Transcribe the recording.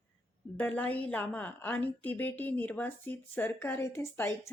Dalai llama आणि तिबेटी निर्वासित सरकार येथे स्थायिक.